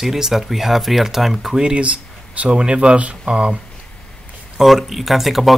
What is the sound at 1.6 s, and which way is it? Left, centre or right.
Speech, right.